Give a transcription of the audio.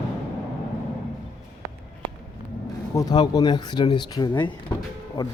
কোথাও কোনো accident history নেই।